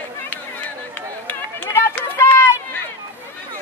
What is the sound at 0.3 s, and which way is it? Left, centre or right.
Run, centre.